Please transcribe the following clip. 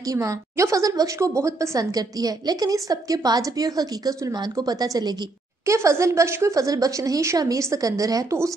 की माँ, जो फजल बख्श को बहुत पसंद करती है। लेकिन इस सब के बाद जब यह हकीकत सुलेमान को पता चलेगी कि फजल बख्श कोई फजल बख्श नहीं, शामिर सिकंदर है, तो उस